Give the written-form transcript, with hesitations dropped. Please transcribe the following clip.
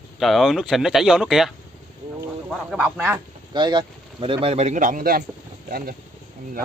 Trời ơi, nước sình nó chảy vô nước kìa. Có cái bọc nè. Coi coi. Mày đừng có động tới anh. Để anh.